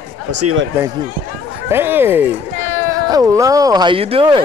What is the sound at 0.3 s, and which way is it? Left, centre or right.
Speech, right.